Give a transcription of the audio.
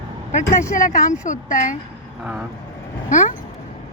पण कशाला काम शोधताय? हा. हां.